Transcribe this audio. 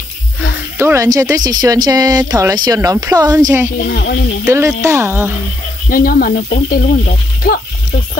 Tôi lần chơi tôi chỉ xuyên chơi thọ là xuyên đón plon chơi tôi lướt ta. Nhỏ nhỏ mà nó bóng tay luôn đó. Plọ.